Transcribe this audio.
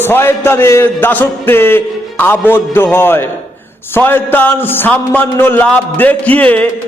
শয়তানের দাসত্বে আবদ্ধ হয়। শয়তান সামান্য লাভ দেখিয়ে।